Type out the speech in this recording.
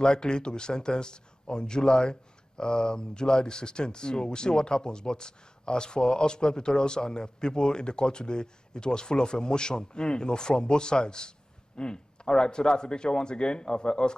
Likely to be sentenced on July the 16th. So we see what happens. But as for Oscar Pistorius and people in the court today, it was full of emotion, you know, from both sides. All right, so that's the picture once again of Oscar.